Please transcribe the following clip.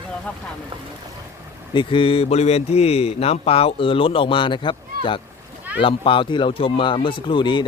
นี่คือบริเวณที่น้ำปาวเอ่อล้นออกมานะครับ จาก ลำปาวที่เราชมมาเมื่อสักครู่นี้